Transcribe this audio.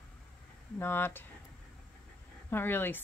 Not really.